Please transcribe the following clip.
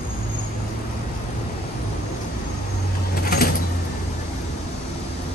(no speech)